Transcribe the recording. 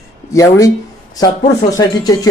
यावेळी सातपूर सोसायटीचे.